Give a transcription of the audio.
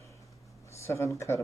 7 carbon.